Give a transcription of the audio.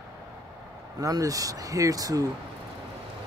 And I'm just here to